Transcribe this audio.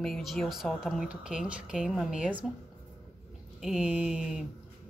Meio-dia o sol tá muito quente, queima mesmo. E